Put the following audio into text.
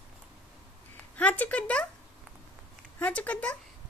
হাঁচু কর দাও, হাঁচু কর দাও।